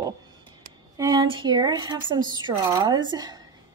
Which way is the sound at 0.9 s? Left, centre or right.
Centre.